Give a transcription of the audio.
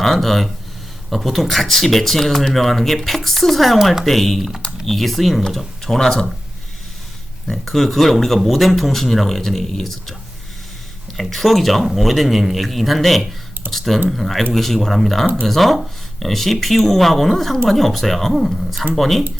보통 같이 매칭해서 설명하는 게 팩스 사용할 때 이게 쓰이는 거죠. 전화선. 네, 그걸 우리가 모뎀 통신이라고 예전에 얘기했었죠. 네, 추억이죠. 오래된 얘기긴 한데 어쨌든 알고 계시기 바랍니다. 그래서 CPU하고는 상관이 없어요. 3번이.